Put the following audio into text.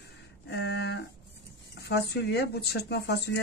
Fasulye, bu çırpma fasulye.